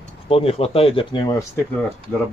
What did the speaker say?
Вполне хватает для пневмостеплера для работы.